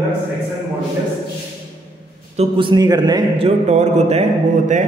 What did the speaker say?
Section modulus. तो कुछ नहीं करना है, जो टॉर्क होता है वो होता है।